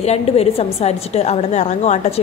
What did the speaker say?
രണ്ടുപേരും സംസാരിച്ചിട്ട് അവിടെ നിന്ന് ഇറങ്ങുവാട്ടോ.